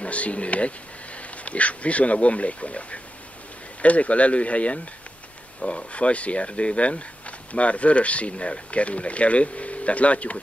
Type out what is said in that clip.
Színűek, és viszonylag bomlékonyak. Ezek a lelőhelyen, a fajszi erdőben már vörös színnel kerülnek elő, tehát látjuk, hogy